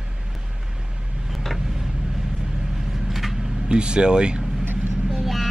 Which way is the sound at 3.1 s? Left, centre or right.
Centre.